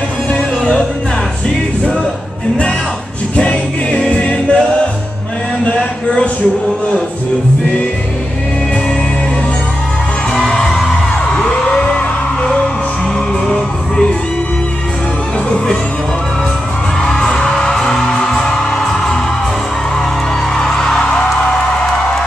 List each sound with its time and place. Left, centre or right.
0.3 s music: centre
3.3 s music: left
10.3 s music: centre
11.3 s a sound: centre
17.0 s music: centre
20.5 s music: centre